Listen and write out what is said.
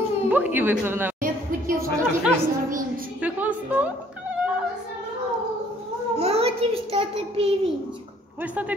Бух і виплив на Я б хотів стати пінгвінчиком. Ти хвостом? Я хотів стати пінгвінчиком. Хочеш стати.